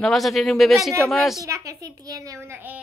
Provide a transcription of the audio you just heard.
¿No vas a tener un bebecito Bueno, es más? Mentira que sí tiene una.